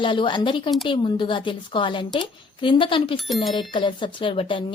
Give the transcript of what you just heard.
అందరికంటే ముందుగా తెలుసుకోవాలంటే క్రింద కనిపిస్తున్న red colour subscribe button.